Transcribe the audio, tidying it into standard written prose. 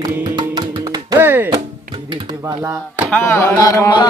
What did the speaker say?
হে পিরিত বালা গলার মালা।